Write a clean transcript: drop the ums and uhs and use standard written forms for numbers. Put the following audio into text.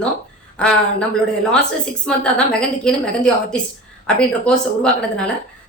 நம்மளுடைய லாஸ்ட் 6 மந்த்தாக தான் மெகந்திக்குன்னு மெகந்தி ஆர்டிஸ்ட் அப்படின்ற கோர்ஸ் உருவாக்குனதுனால.